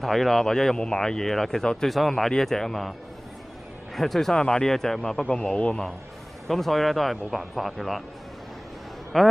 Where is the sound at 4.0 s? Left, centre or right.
Centre.